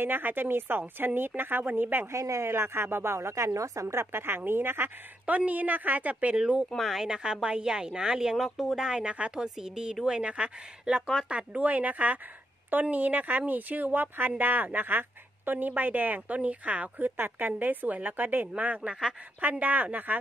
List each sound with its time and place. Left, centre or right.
0.0 s a woman's voice: right
2.1 s speech: right
2.5 s a woman's voice: right
5.2 s speech: right
6.3 s speech: right
6.8 s speech: centre; by 18.5 s right
18.8 s speech: centre
19.6 s speech: right